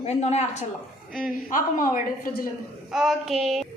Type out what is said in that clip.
வெந்தோடனே அரைச்சிடலாம். ஆப்பமாவு எடு ஃப்ரிட்ஜில் இருந்து. ஓகே.